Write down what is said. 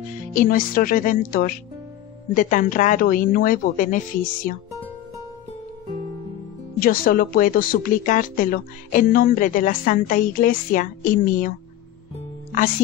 y nuestro Redentor, de tan raro y nuevo beneficio. Yo solo puedo suplicártelo en nombre de la Santa Iglesia y mío. Así.